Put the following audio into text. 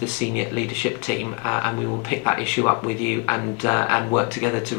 The senior leadership team, and we will pick that issue up with you and work together to